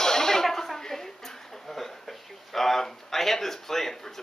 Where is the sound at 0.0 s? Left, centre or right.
Centre.